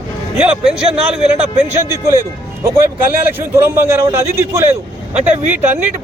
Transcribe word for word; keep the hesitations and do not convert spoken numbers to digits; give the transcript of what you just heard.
ఇలా పెన్షన్ నాలుగు వేలు అంటే పెన్షన్ దిక్కు లేదు. ఒకవైపు కళ్యాణలక్ష్మి తులం బంగారం అంటే అది దిక్కు లేదు. అంటే వీటన్నిటి.